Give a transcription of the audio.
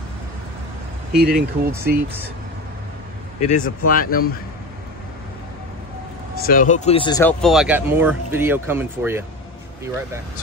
Heated and cooled seats. It is a Platinum. So hopefully this is helpful. I got more video coming for you. Be right back.